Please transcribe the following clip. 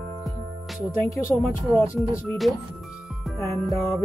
So thank you so much for watching this video, and